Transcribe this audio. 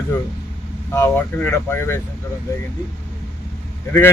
ఆ వర్క్ని కూడా పర్యవేక్షించడం జరిగింది. ఎందుకంటే.